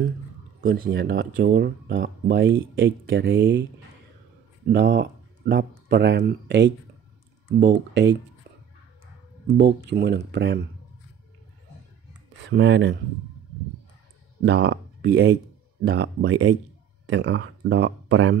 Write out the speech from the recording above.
គុណសញ្ញាដកចូលដក 3x ការ៉េដក 15x បូក x បូកជាមួយនឹង5ស្មើនឹងដក 2x ដក 3x ទាំងអស់ដក5។